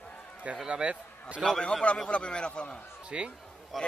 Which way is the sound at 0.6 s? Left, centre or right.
Right.